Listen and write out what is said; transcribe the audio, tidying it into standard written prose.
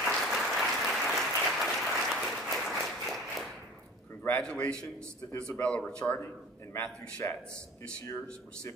Congratulations to Isabella Ricciardi and Matthew Schatz, this year's recipients.